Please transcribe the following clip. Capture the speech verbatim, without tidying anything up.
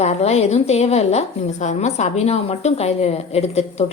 வேறெல்லாம் எதுவும் தேவையில்லை. நீங்கள் சாதாரணமாக சபீனாவை மட்டும் கையில் எடுத்து தொட்டு.